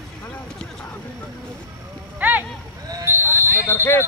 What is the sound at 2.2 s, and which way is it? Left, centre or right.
Vehicle, right.